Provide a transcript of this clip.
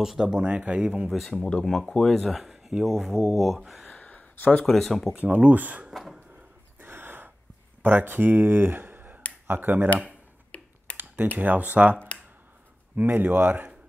Rosto da boneca aí, vamos ver se muda alguma coisa. E eu vou só escurecer um pouquinho a luz para que a câmera tente realçar melhor.